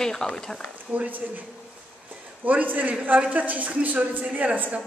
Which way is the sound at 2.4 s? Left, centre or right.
Right.